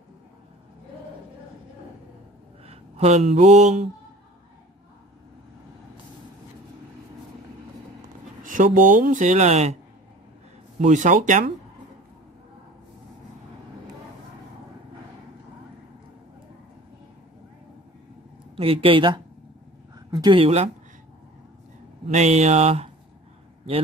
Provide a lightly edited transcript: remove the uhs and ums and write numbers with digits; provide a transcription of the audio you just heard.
Hình vuông số 4 sẽ là 16 chấm. Này kỳ ta, chưa hiểu lắm. Này.